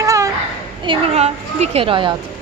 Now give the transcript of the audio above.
Emirhan, bir kere hayatım.